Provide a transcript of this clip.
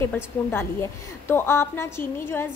Table spoon डाली है। तो आप ना चीनी जो है।